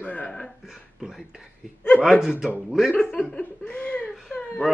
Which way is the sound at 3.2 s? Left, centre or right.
Left.